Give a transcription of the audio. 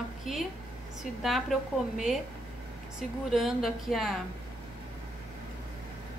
Aqui, se dá pra eu comer segurando aqui a...